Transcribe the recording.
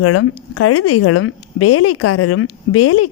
கழுதைகளும் வேலைக்காரரும் வேலை.